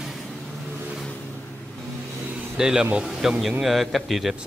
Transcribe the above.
Đây là một trong những cách trị rệp.